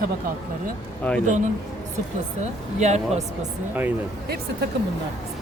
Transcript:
Tabak altları. Aynen. Bu da onun suplası, yer paspası. Aynen. Hepsi takım bunlar.